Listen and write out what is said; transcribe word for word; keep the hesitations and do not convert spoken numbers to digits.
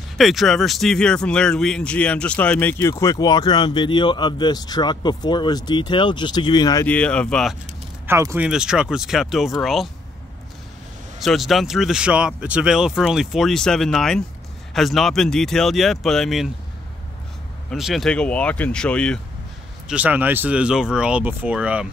Hey Trevor, Steve here from Laird Wheaton G M. Just thought I'd make you a quick walk around video of this truck before it was detailed, just to give you an idea of uh, how clean this truck was kept overall. So it's done through the shop. It's available for only forty-seven nine. Has not been detailed yet, but I mean, I'm just gonna take a walk and show you just how nice it is overall before um,